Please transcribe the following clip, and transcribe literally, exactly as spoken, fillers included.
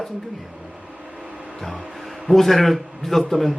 성경이에요. 자, 모세를 믿었다면.